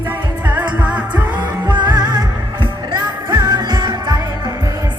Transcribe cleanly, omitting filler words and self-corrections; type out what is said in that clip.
ใจเธอมาทุกวัน รักเธอแล้วใจก็มี